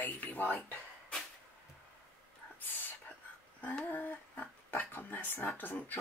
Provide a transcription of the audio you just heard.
Baby wipe. Let's put that there, that back on there so that doesn't dry.